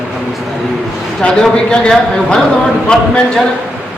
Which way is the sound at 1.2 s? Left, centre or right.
Centre.